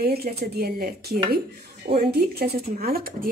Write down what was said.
3 ديال كيري، وعندي 3 معالق.